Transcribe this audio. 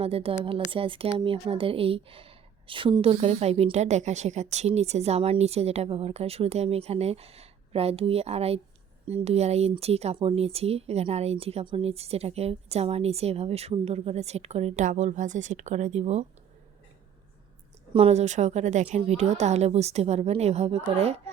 আপনাদের দয়া ভালো আছে। আজকে আমি আপনাদের এই সুন্দর করে পাইপিংটা দেখা শেখাচ্ছি। নিচে জামার নিচে যেটা ব্যবহার করে। শুরুতে আমি এখানে প্রায় 2-2.5 ইঞ্চি কাপড় নিয়েছি। এখানে 2.5 ইঞ্চি কাপড় নিয়েছি, যেটাকে জামার নিচে এভাবে সুন্দর করে সেট করে ডাবল ভাঁজে সেট করে দিব। মনোযোগ সহকারে দেখেন ভিডিও, তাহলে বুঝতে পারবেন। এভাবে করে।